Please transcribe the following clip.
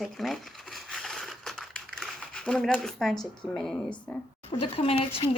Çekmek. Bunu biraz üstten çekeyim ben en iyisi. Burada kamera açım.